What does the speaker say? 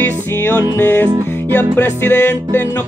Condiciones y a presidente no.